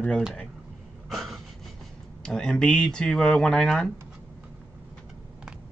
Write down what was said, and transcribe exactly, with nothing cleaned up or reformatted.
Every other day. Uh, Embiid to uh, one ninety-nine.